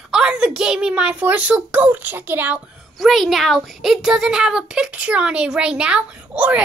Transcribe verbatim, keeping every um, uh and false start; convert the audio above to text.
On the Gaming My Forest, so go check it out right now. It doesn't have a picture on it right now or a